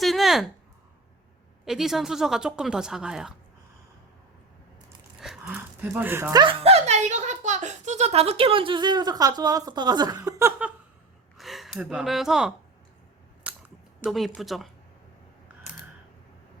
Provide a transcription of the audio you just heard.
는 에디션 수저가 조금 더 작아요. 대박이다. 나 이거 갖고 와. 수저 5개만 주세요 해서 가져와서 더 가져가. 대박. 그래서 너무 예쁘죠?